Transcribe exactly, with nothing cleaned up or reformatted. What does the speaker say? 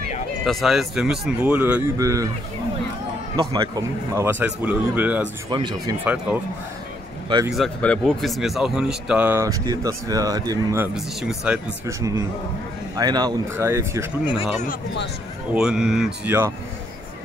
Das heißt, wir müssen wohl oder übel nochmal kommen. Aber was heißt wohl oder übel? Also ich freue mich auf jeden Fall drauf. Weil, wie gesagt, bei der Burg wissen wir es auch noch nicht. Da steht, dass wir halt eben Besichtigungszeiten zwischen einer und drei, vier Stunden haben. Und ja,